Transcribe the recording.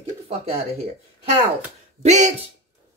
Get the fuck out of here. House. Bitch!